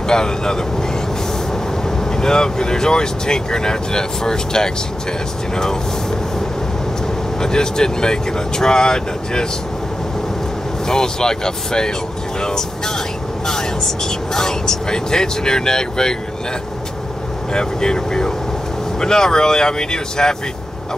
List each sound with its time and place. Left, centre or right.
0.1 s speech: centre
2.1 s speech: centre
7.3 s speech: centre
10.9 s speech: centre
17.5 s speech: centre